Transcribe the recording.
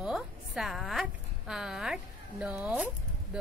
7, 8, 9.